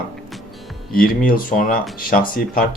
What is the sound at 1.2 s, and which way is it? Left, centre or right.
Speech, left.